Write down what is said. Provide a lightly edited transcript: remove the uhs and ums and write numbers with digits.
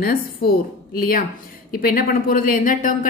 4 இல்லையா? இப்போ என்ன பண்ண போகிறதுல எந்த டேர்ம்?